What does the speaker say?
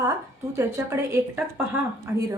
तू त्याच्याकडे एकटक पहा आणि.